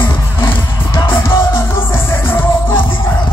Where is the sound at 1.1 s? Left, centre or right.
Left.